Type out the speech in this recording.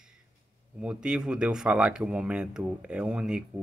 O motivo de eu falar que o momento é único